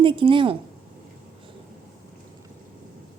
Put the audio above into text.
Elindeki ne o?